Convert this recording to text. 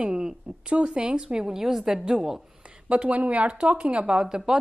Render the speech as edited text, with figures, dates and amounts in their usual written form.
Two things, we will use the dual. But when we are talking about the body